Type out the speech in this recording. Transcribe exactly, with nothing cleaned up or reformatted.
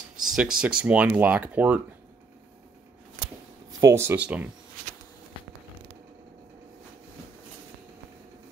six six one Lockport. Full system.